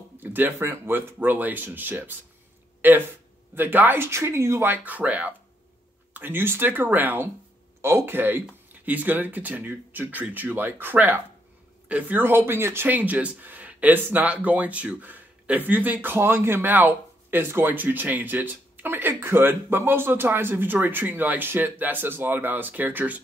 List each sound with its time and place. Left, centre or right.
0.2 s speech: right
4.6 s speech: right
7.8 s speech: right
12.9 s speech: right